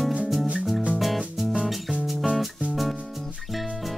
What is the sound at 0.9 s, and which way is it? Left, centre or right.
Music, centre.